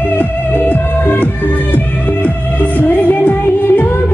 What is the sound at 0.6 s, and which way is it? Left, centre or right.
Music, left.